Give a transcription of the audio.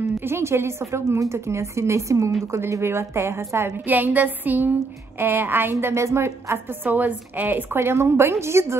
Gente, ele sofreu muito aqui nesse mundo quando ele veio à Terra, sabe? E ainda assim, ainda mesmo as pessoas escolhendo um bandido.